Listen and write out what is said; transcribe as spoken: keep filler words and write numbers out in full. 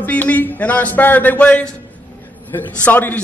Be me and I inspired their ways. Saudi these.